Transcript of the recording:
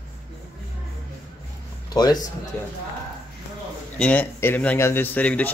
Tuvalet sıkıntı ya. Yine elimden geldiğince sizlere video.